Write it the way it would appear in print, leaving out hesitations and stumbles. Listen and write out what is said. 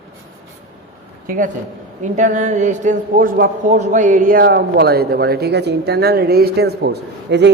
ঠিক আছে? Internal resistance force বা force by area বলা যেতে পারে, ঠিক আছে? Internal resistance force, এই যে।